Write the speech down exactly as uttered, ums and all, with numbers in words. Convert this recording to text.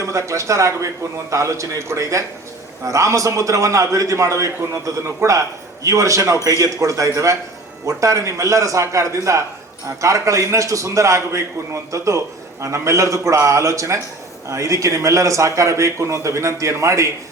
Cluster ಆಗಬೇಕು ಅನ್ನುವಂಥ ಆಲೋಚನೆ ಕೂಡ ಇದೆ. ರಾಮಸಮುದ್ರವನ್ನು ಅಭಿವೃದ್ಧಿ ಮಾಡಬೇಕು ಅನ್ನುವಂಥದ್ದನ್ನು ಕೂಡ ಈ ವರ್ಷ ನಾವು ಕೈಗೆತ್ತಿಕೊಳ್ತಾ ಇದ್ದೇವೆ. ಒಟ್ಟಾರೆ ನಿಮ್ಮೆಲ್ಲರ ಸಹಕಾರದಿಂದ ಆ, ಕಾರ್ಕಳ ಇನ್ನಷ್ಟು ಸುಂದರ ಆಗಬೇಕು ಅನ್ನುವಂಥದ್ದು ಆ, ನಮ್ಮೆಲ್ಲರದ್ದು ಕೂಡ ಆಲೋಚನೆ. ಆ, ಇದಕ್ಕೆ ನಿಮ್ಮೆಲ್ಲರ ಸಹಕಾರ ಬೇಕು ಅನ್ನುವಂಥ ವಿನಂತಿಯನ್ನು ಮಾಡಿ.